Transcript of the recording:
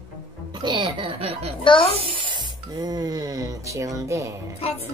너? 귀여운데. 아,